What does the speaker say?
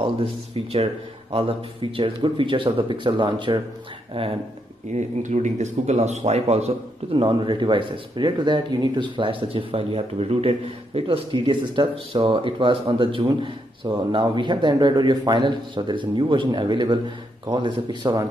All this feature, all the features, good features of the Pixel Launcher, and including this Google Now Swipe also to the non-rooted devices. Prior to that, you need to flash the zip file, you have to be rooted. It was tedious stuff. So it was on the June. So now we have the Android Oreo final. So there is a new version available called as a Pixel.